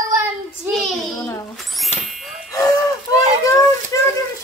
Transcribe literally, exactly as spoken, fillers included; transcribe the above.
O M G! Oh my God!